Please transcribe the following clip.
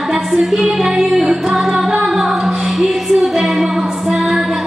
た好きという言葉もいつでも探。